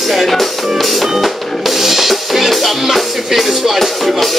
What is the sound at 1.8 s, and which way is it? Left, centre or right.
Music, centre.